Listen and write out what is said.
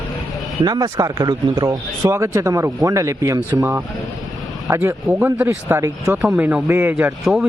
નમસ્કાર ખેડૂત મિત્રો, સ્વાગત છે તમારું ગોંડલ એપીએમસીમાં. આજે 29 તારીખ, ચોથો મહિનો 2024.